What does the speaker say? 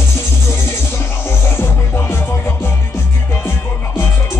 Creation. Say when we burn the fire, make the wicked them fi run. Say.